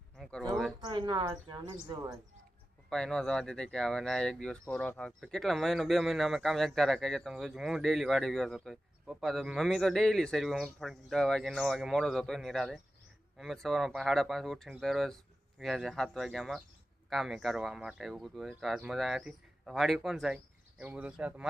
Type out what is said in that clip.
શું કરવું હવે? જવું તોય ન આવે કે નથી જવાય. પપ્પાએ ન જવા દીધા કે હવે ના એક દિવસ પોરો ખાવ. તો કેટલા મહિનો 2 મહિના અમે કામ એક ધારા કરીએ. તમે જોજો, હું ડેઈલી વાડી ગયો હતો, પપ્પા તો મમ્મી તો ડેઈલી સર્વી. હું થોડીક 10 વાગે 9 વાગે મોડો જતો હોય નિરાતે. મમ્મી સવારમાં 5:30 ઉઠીને દરરોજ વ્યાજે 7 વાગ્યામાં કામે કરવા માટે એવું બધું હોય. તો આજ મજા નથી, વાડી કોણ જાય એવું બધું છે. તો.